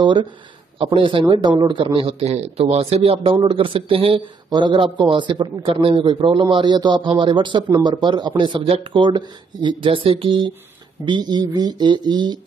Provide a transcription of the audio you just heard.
और अपने assignment download करने होते हैं, तो वहां से भी आप डाउनलोड कर सकते हैं। और अगर आपको वहां से करने में कोई प्रॉब्लम आ रही है तो आप हमारे व्हाट्सएप नंबर पर अपने सब्जेक्ट कोड जैसे कि BEVAE।